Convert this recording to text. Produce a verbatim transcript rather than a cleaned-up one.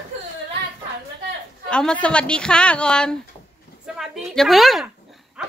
คือลากถังแล้วก็ เอามาสวัสดีค่ะก่อน สวัสดี อย่าเพิ่ง เอา